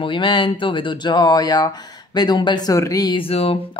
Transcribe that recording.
Movimento, vedo gioia, vedo un bel sorriso.